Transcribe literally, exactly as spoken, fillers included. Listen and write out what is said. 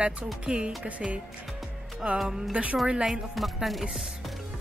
That's okay kasi um, the shoreline of Mactan is.